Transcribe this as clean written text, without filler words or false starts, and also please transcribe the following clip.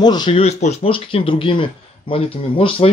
Можешь ее использовать, можешь какими-то другими молитвами, можешь своими.